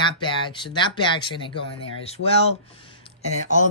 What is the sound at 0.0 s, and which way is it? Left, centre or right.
Speech, centre.